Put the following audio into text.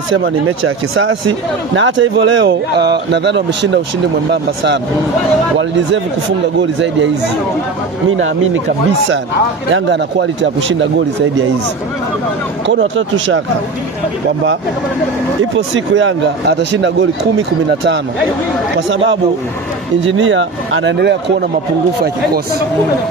Sema ni mechi ya kisasi, na hata hivyo leo nadhani wameshinda ushindi mwembamba sana, walideserve kufunga goli zaidi ya hizi. Mi naamini kabisa Yanga ana quality ya kushinda goli zaidi ya hizi. Kwa hiyo watoto tu shaka kwamba ipo siku Yanga atashinda goli 10, 15 kwa sababu injinia anaendelea kuona mapungufu ya kikosi.